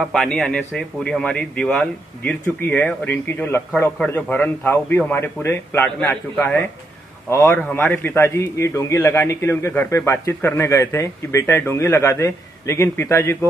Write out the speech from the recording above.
पानी आने से पूरी हमारी दीवार गिर चुकी है और इनकी जो लक्खड़ उक्खड़ जो भरन था वो भी हमारे पूरे प्लाट में आ चुका है। और हमारे पिताजी ये डोंगी लगाने के लिए उनके घर पे बातचीत करने गए थे कि बेटा ये डोंगी लगा दे, लेकिन पिताजी को।